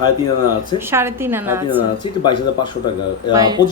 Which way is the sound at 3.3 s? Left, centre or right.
Centre.